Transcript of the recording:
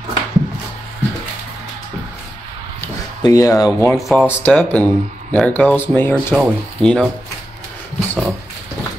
But yeah, one false step and there goes Mayor Joey, you know? So.